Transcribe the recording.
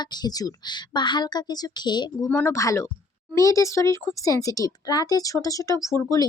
খেজুর বা হালকা কিছু খেয়ে ঘুমানো ভালো। মেয়েদের শরীর খুব সেন্সিটিভ, রাতে ছোট ছোট ভুলগুলি।